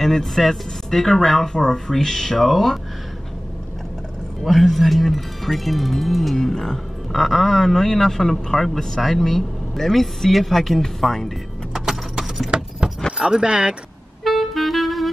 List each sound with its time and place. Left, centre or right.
0.0 s speech: centre
4.5 s speech: centre
6.3 s speech: centre
7.2 s speech: centre
11.7 s keys jangling: centre
13.2 s speech: right
14.2 s music: centre